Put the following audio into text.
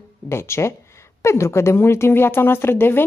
De ce? Pentru că de mult timp viața noastră deveni.